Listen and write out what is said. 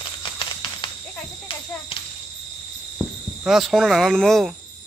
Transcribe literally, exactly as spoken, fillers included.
Ta sona nangan mo.